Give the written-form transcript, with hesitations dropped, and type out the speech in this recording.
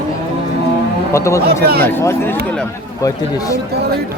কত বলছেন শেষ ম্যাচ? 35 করলাম। 35।